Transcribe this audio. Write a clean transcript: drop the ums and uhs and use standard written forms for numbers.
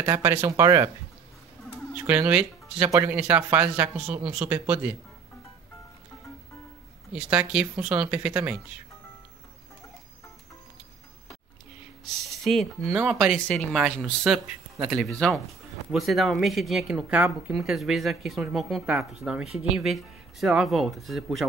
Até aparecer um power-up. Escolhendo ele, você já pode iniciar a fase já com um super poder. Está aqui funcionando perfeitamente. Se não aparecer imagem no SUP, na televisão, você dá uma mexidinha aqui no cabo, que muitas vezes é questão de mau contato. Você dá uma mexidinha e vê se ela volta. Se você puxar